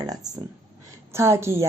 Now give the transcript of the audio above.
Parlatsın. Ta ki.